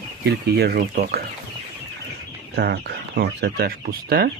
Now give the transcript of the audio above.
Тільки є жовток. Так, о, це теж пусте.